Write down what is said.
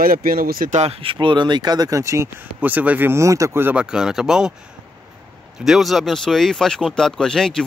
Vale a pena você estar explorando aí cada cantinho, você vai ver muita coisa bacana, tá bom? Deus os abençoe aí, faz contato com a gente.